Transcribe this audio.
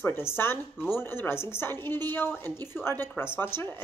For the sun, moon and rising sign in Leo, and if you are the crosswatcher,